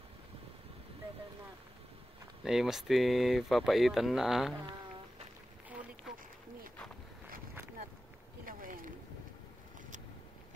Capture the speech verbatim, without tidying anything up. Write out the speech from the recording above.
Better not. Naimas ti papaitan na ah. Uh, fully cooked meat, not kilawin.